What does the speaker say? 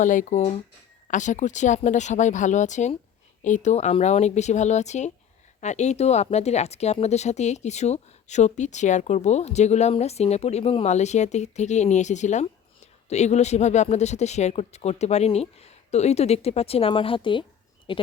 আলাইকুম। আশা করছি আপনারা সবাই ভালো আছেন। এই তো আমরা অনেক বেশি ভালো আছি। আর এই তো আজকে আপনাদের সাথে কিছু শোপিস শেয়ার করব, যেগুলো আমরা সিঙ্গাপুর এবং মালয়েশিয়া থেকে নিয়ে এসেছিলাম। তো এগুলো সেভাবে আপনাদের সাথে শেয়ার করতে পারিনি। তো এই তো দেখতে পাচ্ছেন আমার হাতে এটা।